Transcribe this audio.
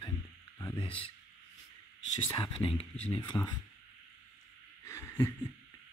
Like this. It's just happening, isn't it, Fluff?